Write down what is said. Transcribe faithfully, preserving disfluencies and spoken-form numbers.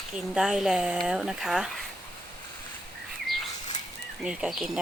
กินได้แล้วนะคะ นี่ก็กินได้